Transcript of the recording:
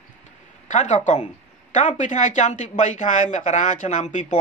ខេត្តកោះកុងកាលពីថ្ងៃច័ន្ទទី3ខែមករាឆ្នាំ